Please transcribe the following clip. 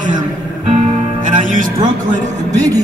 Him, and I used Brooklyn and Biggie.